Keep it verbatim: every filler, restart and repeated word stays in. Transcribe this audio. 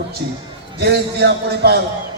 করছি। যে জিয়া পরিবার।